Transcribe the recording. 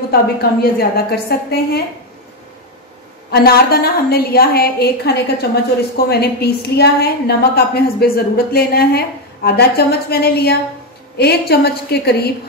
मुताबिक कम या ज़्यादा कर सकते हैं। अनारदाना हमने लिया है 1 खाने का चम्मच और इसको मैंने पीस लिया है। नमक आपने हस्बे ज़रूरत लेना है, आधा चम्मच मैंने लिया। 1 चम्मच के करीब।